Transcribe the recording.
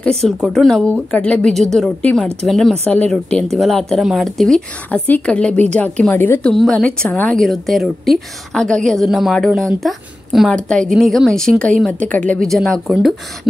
ಸುಲ್ಕೊಟ್ರು. ನಾವು ಕಡಲೆ ಬೀಜದ್ದು ರೊಟ್ಟಿ ಮಾಡ್ತೀವಿ, ಅಂದರೆ ಮಸಾಲೆ ರೊಟ್ಟಿ ಅಂತೀವಲ್ಲ, ಆ ಥರ ಮಾಡ್ತೀವಿ. ಹಸಿ ಕಡಲೆ ಬೀಜ ಹಾಕಿ ಮಾಡಿದರೆ ತುಂಬಾ ಚೆನ್ನಾಗಿರುತ್ತೆ ರೊಟ್ಟಿ. ಹಾಗಾಗಿ ಅದನ್ನು ಮಾಡೋಣ ಅಂತ ಮಾಡ್ತಾಯಿದ್ದೀನಿ. ಈಗ ಮೆಣಸಿನ್ಕಾಯಿ ಮತ್ತು ಕಡಲೆ ಬೀಜನ ಹಾಕ್ಕೊಂಡು.